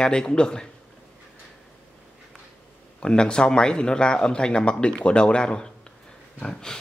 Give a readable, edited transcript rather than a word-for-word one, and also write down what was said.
Đây cũng được này. Còn đằng sau máy thì nó ra âm thanh là mặc định của đầu ra rồi. Đấy.